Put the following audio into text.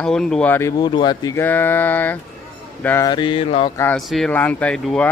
Tahun 2023 dari lokasi lantai 2.